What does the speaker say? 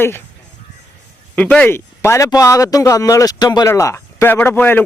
ഇപ്പേ പല ഭാഗത്തും കന്നുകൾ ഇഷ്ടം പോലെയുള്ള. ഇപ്പൊ എവിടെ പോയാലും.